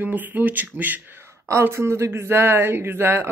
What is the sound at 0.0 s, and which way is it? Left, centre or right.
Speech, right.